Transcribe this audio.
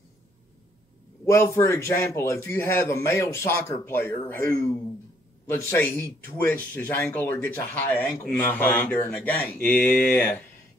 Well, for example, if you have a male soccer player who, let's say he twists his ankle or gets a high ankle sprain during a game. Yeah.